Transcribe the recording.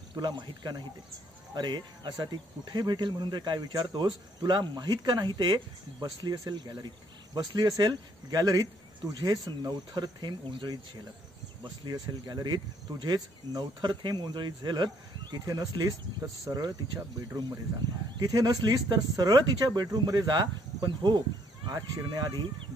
तुला माहीत का नाही ते? अरे असा ती कुठे भेटेल म्हणून रे काय विचारतोस? तुला माहीत का नाही ते? बसली असेल गॅलरीत, बसली असेल गॅलरीत तुझेच नवथर थेंब ओंजळीत झेलत, बसली असेल गॅलरीत तुझेच नवथर थेंब ओंजळीत झेलत. तिथे नसलीस तर सरळ तिच्या बेडरूममध्ये जा, तिथे नसलीस तर सरळ तिच्या बेडरूममध्ये जा. पण हो, आत शिरण्याआधी.